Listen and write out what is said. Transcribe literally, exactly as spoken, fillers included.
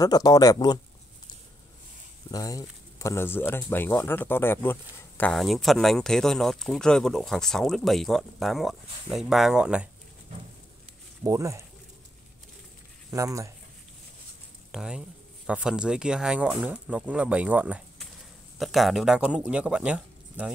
Rất là to đẹp luôn. Đấy, phần ở giữa đây bảy ngọn rất là to đẹp luôn. Cả những phần này cũng thế thôi, nó cũng rơi vào độ khoảng sáu đến bảy ngọn, tám ngọn. Đây ba ngọn này, bốn này, năm này. Đấy, và phần dưới kia hai ngọn nữa, nó cũng là bảy ngọn này. Tất cả đều đang có nụ nhé các bạn nhé. Đấy.